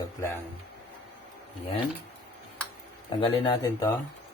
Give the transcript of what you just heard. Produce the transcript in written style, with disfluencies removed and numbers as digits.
Joke lang. Ayan. Tanggalin natin to.